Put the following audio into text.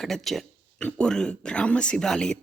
கிடைச்ச ஒரு கிராம சிவாலயத்தை.